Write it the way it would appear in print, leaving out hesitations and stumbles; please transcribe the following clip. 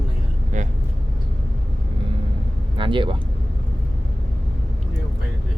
เนี่ย งานเยอะป่ะ เรียกไปเรื่อย